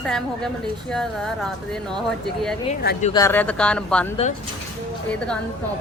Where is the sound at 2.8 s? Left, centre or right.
Left.